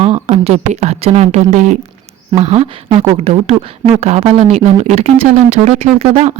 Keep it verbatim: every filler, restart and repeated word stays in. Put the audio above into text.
అని చెప్పి అర్చన అంటుంది. మహా, నాకు ఒక డౌటు, నువ్వు కావాలని నన్ను ఇరికించాలని చూడట్లేదు కదా?